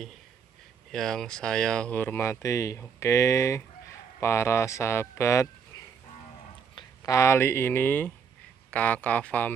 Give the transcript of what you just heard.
Yang saya hormati. Oke, para sahabat, kali ini Kakak Farm.